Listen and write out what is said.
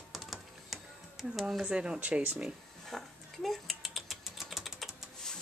As long as they don't chase me. Huh. Come here.